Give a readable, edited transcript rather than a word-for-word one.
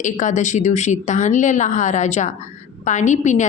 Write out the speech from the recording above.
एकादशी दिवशी तहानलेला हा राजा पाणी पिण्या.